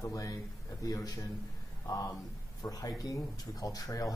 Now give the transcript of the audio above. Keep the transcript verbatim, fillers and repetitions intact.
The lake, at the ocean, um, for hiking, which we call trail.